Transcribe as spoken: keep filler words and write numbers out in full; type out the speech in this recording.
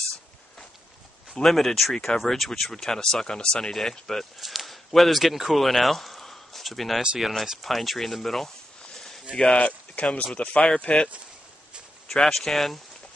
Limited tree coverage, which would kind of suck on a sunny day, but weather's getting cooler now, which will be nice. You got a nice pine tree in the middle. You got, it comes with a fire pit, trash can,